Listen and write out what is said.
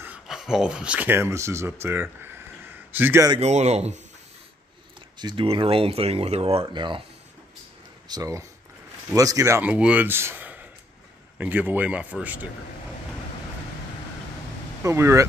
All those canvases up there. She's got it going on. She's doing her own thing with her art now. So let's get out in the woods and give away my first sticker. Well, we were at